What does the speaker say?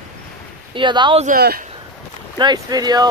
Yeah, that was a nice video.